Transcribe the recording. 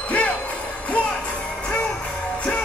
Yeah. 1, 2, 2.